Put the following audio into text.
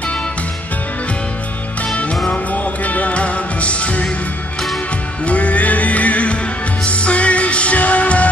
When I'm walking down the street with you, sing.